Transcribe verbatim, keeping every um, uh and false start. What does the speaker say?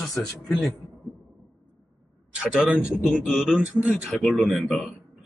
지금 필링. 자잘한 진동들은 상당히 잘 걸러낸다.